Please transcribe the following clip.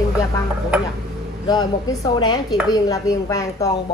Japan của Nhật. Rồi một cái xô đá chị, viền là viền vàng toàn bộ.